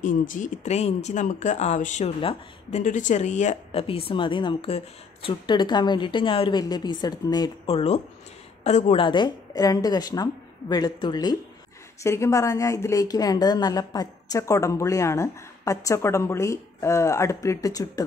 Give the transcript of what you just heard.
ഇഞ്ചി. ഇത്രയും ഇഞ്ചി നമുക്ക് ആവശ്യമില്ല, ഇതിന്റെ ഒരു ചെറിയ പീസ് മതി. നമുക്ക് ചുട്ടെടുക്കാൻ വേണ്ടിയിട്ട് ഞാൻ ഒരു വലിയ പീസ് എടുക്കുന്നേ ഉള്ളൂ. അതുകൂടാതെ 2 കഷ്ണം വെളുത്തുള്ളി. ശരിക്കും പറഞ്ഞാൽ ഇതിലേക്ക് വേണ്ടത് നല്ല പച്ച കൊടംപുളിയാണ്. പച്ച കൊടംപുളി അടുപ്പിലിട്ട് ചുട്ടത്.